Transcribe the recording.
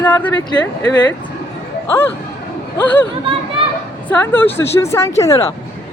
Kenarda bekle. Evet. Ah! Ah! Sen de uçtun. Şimdi sen kenara.